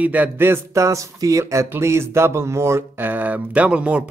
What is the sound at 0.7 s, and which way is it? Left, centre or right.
Speech, right.